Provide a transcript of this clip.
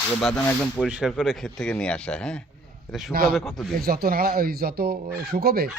বাদাম একদম পরিষ্কার করে ক্ষেত থেকে নিয়ে আসা। হ্যাঁ, এটা শুকাবে কতদিন? যত নাড়া ওই যত শুকোবে।